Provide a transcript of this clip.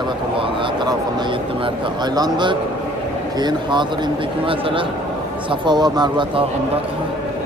Ka'batullahning atrofida 7 marta aylandik. Keyin hozir endigi masala Safo va Marva tog'ida.